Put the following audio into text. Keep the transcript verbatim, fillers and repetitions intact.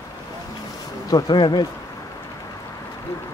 To trener.